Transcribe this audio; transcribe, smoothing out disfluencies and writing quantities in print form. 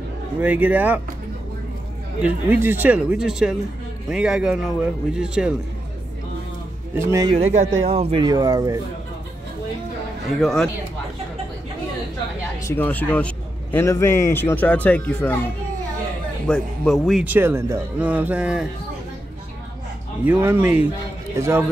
You ready to get out? We just chilling. We just chilling. We ain't gotta go nowhere. We just chilling. This man, you, they got their own video already. And you go, she gonna intervene. She gonna try to take you from me. But we chilling though. You know what I'm saying? You and me is over.